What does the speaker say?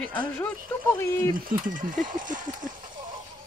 Un jeu tout pourri.